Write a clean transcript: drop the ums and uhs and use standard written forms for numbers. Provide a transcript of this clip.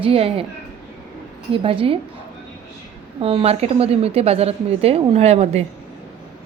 आहे. ही भाजी मार्केटमध्ये मिळते, बाजारात मिळते उन्हाळ्यामध्ये.